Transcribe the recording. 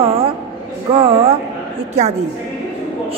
ग इत्यादि।